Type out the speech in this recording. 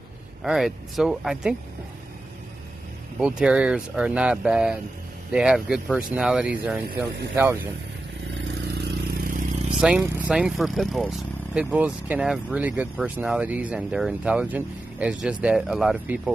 All right, so I think Bull Terriers are not bad. They have good personalities, are intelligent. Same for pit bulls. Pit bulls can have really good personalities and they're intelligent. It's just that a lot of people